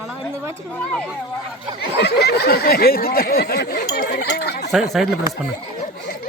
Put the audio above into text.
இந்த வாட்ச். சைடில் ப்ரெஸ் பண்ணு.